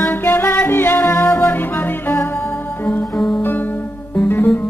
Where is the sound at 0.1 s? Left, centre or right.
Left.